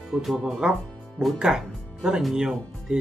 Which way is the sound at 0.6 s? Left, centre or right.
Centre.